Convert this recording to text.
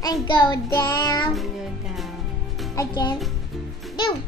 And go down. And go down. Again. Do.